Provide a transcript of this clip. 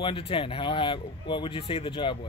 1 to 10, what would you say the job was?